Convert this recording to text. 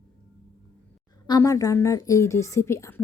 আমার রান্নার এই রেসিপি।